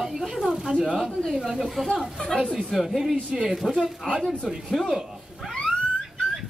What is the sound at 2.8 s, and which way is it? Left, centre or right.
Speech, centre.